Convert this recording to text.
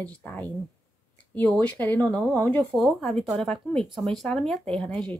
De estar indo. E hoje, querendo ou não, onde eu for, a Vitória vai comigo. Somente lá na minha terra, né, gente?